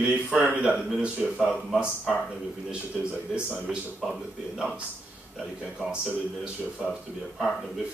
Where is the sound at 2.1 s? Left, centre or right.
Centre.